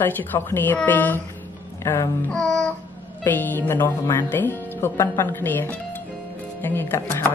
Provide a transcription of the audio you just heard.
ទៅជាខុសគ្នាពីម្នាស់ប្រហែលទេធ្វើប៉ិនប៉ិនគ្នាអញ្ចឹងយើងកាត់ប្រហើយ។